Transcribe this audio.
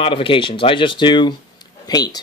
Modifications. I just do paint.